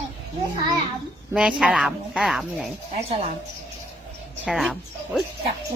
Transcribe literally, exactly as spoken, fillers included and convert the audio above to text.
แม่ฉลาม แม่ฉลามฉลามอยู่ไหน ไอ้ฉลาม ฉลามอุ้ย จับ